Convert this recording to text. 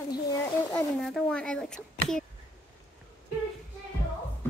And here is another one. I look so cute.